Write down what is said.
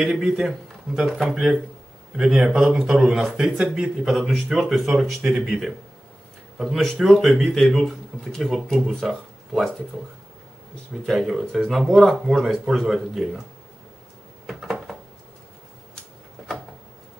Биты этот комплект, вернее, под 1/2 у нас 30 бит и под 1/4 44 биты. Под 1/4 биты идут в таких вот тубусах пластиковых. То есть вытягиваются из набора, можно использовать отдельно.